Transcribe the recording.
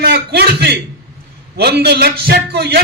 ಕೂಡಿಸಿ 1 ಲಕ್ಷಕ್ಕೂ.